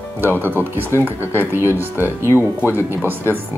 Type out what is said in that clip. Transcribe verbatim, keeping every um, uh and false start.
Да, вот эта вот кислинка какая-то йодистая, и уходит непосредственно.